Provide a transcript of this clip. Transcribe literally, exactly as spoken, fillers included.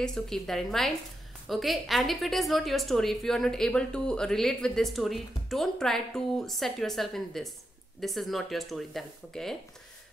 So keep that in mind. Okay, and if it is not your story, if you are not able to relate with this story, don't try to set yourself in this. This is not your story then, okay?